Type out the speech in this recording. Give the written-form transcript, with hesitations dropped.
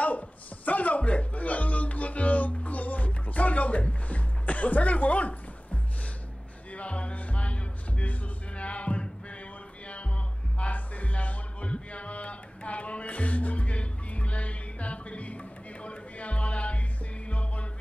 ¡Salga, hombre! No lo conozco. ¡Salga, hombre! ¡No se haga el huevón! Llevaban al baño, desucionábamos el pene, volvíamos a hacer el amor, volvíamos a comer el Burger King, la iglita feliz, y volvíamos a la bici y lo volvíamos.